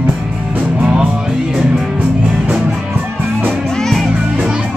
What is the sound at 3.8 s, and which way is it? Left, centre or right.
Music, centre.